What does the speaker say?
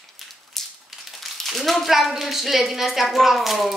Nu-mi plac dulciurile din astea proaste.